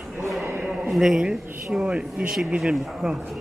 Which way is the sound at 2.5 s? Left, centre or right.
Centre.